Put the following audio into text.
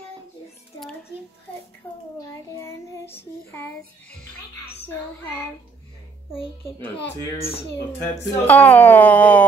This dog, you put cold water on her, she'll have like a tattoo. A tattoo. Oh.